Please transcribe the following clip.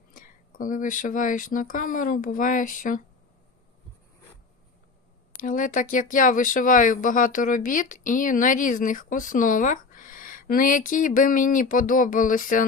Коли вишиваєш на камеру, буває, що. Але так як я вишиваю багато робіт і на різних основах, на якій би мені подобалося.